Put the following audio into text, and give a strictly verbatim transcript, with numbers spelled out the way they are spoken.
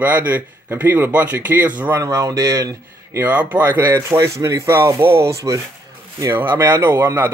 But I had to compete with a bunch of kids running around there, and, you know, I probably could have had twice as many foul balls, but, you know, I mean, I know I'm not